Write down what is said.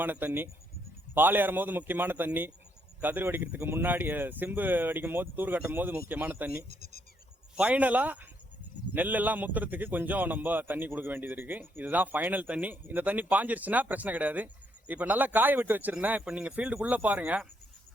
தண்ணி, பால் ஏறும் போது முக்கியமான தண்ணி, கதிர் வடிக்கிறதுக்கு முன்னாடி சிம்பு அடிக்கும் போது தூர் கட்டும் போது முக்கியமான தண்ணி. ஃபைனலாக நெல்லெல்லாம் முத்துறதுக்கு கொஞ்சம் நம்ம தண்ணி கொடுக்க வேண்டியது இருக்கு. இதுதான் ஃபைனல் தண்ணி. இந்த தண்ணி பாஞ்சிருச்சுன்னா பிரச்சனை கிடையாது. இப்போ நல்லா காய விட்டு வச்சிருந்தேன். இப்போ நீங்கள் ஃபீல்டுக்குள்ளே பாருங்க.